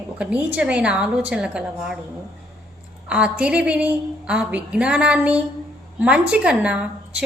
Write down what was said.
ఒక నీచమైన ఆలోచనలు కలవాడు ఆ తెలివిని, ఆ విజ్ఞానాన్ని మంచి కన్నా.